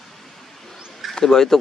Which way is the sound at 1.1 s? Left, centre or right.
Centre.